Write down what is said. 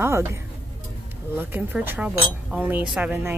Mug. Looking for trouble. Only $7.99.